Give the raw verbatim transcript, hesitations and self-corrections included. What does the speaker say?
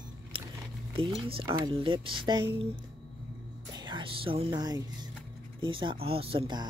These are lip stain. They are so nice. These are awesome, guys.